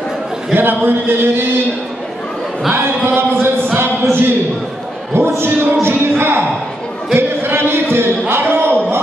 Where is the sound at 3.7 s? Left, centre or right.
Right.